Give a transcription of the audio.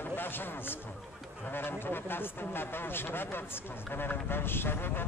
Baziński, z numerem 19 Mateusz Radecki, z numerem 21.